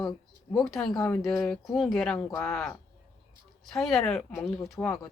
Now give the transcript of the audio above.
목욕탕에 가면 늘 구운 계란과 사이다를 먹는 거 좋아하거든.